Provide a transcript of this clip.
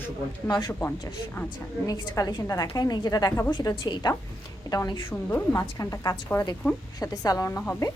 950। আচ্ছা, নেক্সট কালেকশনটা দেখাই। নেক্সট যেটা দেখাবো সেটা হচ্ছে এটা। এটা অনেক সুন্দর, মাঝখানটা কাজ করা দেখুন, সাথে সালোয়ার হবে।